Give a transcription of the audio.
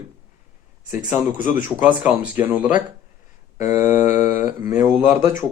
89'a da çok az kalmış genel olarak. MO'larda çok.